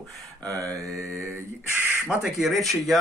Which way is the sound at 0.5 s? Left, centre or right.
Right.